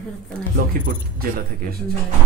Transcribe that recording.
লক্ষ্মীপুর জেলা থেকে এসেছে।